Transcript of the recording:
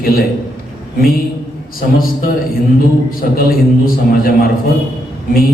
केलंय. मी समस्त हिंदू, सकल हिंदू समाजामार्फत मी.